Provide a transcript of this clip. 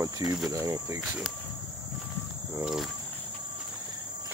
To, but I don't think so.